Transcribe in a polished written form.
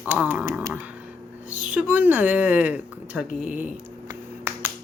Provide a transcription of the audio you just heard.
수분을 저기.